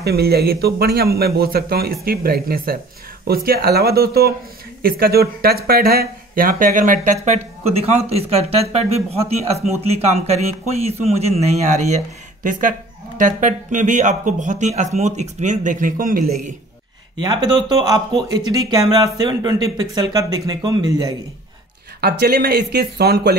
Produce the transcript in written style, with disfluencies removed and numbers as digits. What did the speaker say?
पे मिल जाएगी। तो बढ़िया मैं बोल सकता हूँ इसकी ब्राइटनेस है। उसके अलावा दोस्तों इसका जो टच पैड है, यहाँ पे अगर मैं टच पैड को दिखाऊं तो इसका टच पैड भी बहुत ही स्मूथली काम कर रही है, कोई इशू मुझे नहीं आ रही है। तो इसका टच पैड में भी आपको बहुत ही स्मूथ एक्सपीरियंस देखने को मिलेगी। यहाँ पे दोस्तों आपको HD camera 720 pixel का देखने को मिल जाएगी। अब चलिए मैं इसके साउंड क्वालिटी।